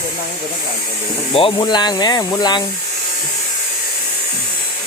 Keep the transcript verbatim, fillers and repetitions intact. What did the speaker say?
นั่งไปทางกลางกันเลย บ่หมุนรางแหมหมุนราง